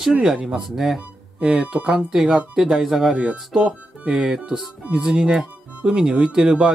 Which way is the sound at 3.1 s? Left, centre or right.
Right.